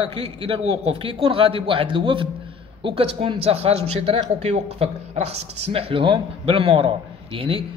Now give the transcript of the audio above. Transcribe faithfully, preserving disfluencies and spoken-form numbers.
إلى الوقوف. كيكون غادي بواحد الوفد وكتكون انت خارج من شي طريق وكيوقفك، راه خصك تسمح لهم بالمرور. يعني.